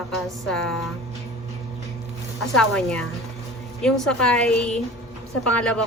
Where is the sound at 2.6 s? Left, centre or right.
Centre.